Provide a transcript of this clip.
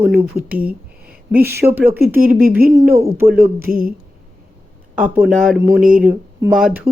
অনুভূতি, বিশ্ব প্রকৃতির বিভিন্ন উপলব্ধি আপনার মনের মাধুরী।